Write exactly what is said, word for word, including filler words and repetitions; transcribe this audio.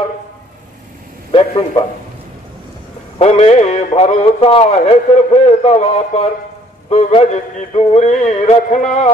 Vaccine पर। हमें भरोसा है सिर्फ दवा पर, दो गज की दूरी रखना।